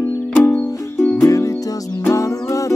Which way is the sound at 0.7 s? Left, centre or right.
Left.